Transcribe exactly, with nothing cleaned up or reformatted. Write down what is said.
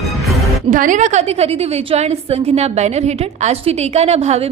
ધાનેરા ખાતે ખરીદી વેચાણ સંઘના બેનર હેઠળ આજથી ટેકાના ભાવે.